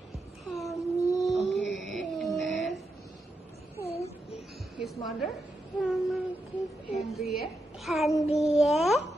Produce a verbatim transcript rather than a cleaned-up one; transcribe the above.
Tammy. Okay, and then his mother, Henriette. Henriette.